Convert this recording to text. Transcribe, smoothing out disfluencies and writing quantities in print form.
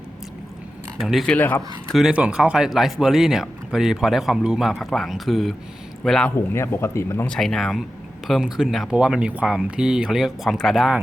อย่างที่คิดเลยครับ คือในส่วนข้าวไรซ์เบอร์รี่เนี่ยพอดีพอได้ความรู้มาพักหลังคือ เวลาหุงเนี่ยปกติมันต้องใช้น้ำเพิ่มขึ้นนะครับ เพราะว่ามันมีความที่เขาเรียกความกระด้าง